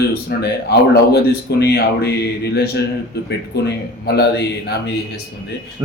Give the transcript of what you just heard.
చూస్తుండే ఆవిడ లవ్గా తీసుకుని ఆవిడ రిలేషన్షిప్ పెట్టుకుని మళ్ళీ అది నా మీద చేస్తుంది.